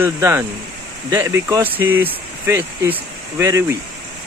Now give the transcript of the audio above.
Done. That because his faith is very weak.